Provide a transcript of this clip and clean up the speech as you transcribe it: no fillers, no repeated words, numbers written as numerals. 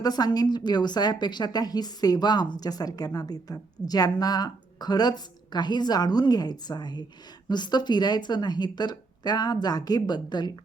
तर सांगेन, व्यवसायापेक्षा त्या ही सेवा आमच्यासारख्यांना देतात, ज्यांना खरंच काही जाणून घ्यायचं आहे, नुसतं फिरायचं नाही तर त्या जागेबद्दल.